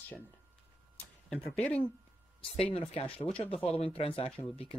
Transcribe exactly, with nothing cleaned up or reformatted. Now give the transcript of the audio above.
In preparing statement of cash flow, which of the following transaction would be